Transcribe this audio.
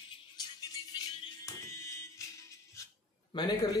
मैंने कर ली।